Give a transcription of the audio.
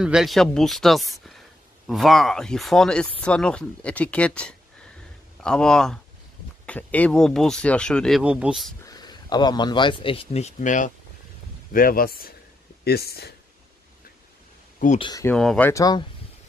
Welcher Bus das war. Hier vorne ist zwar noch ein Etikett, aber Evobus, ja schön Evobus, aber man weiß echt nicht mehr, wer was ist. Gut, gehen wir mal weiter.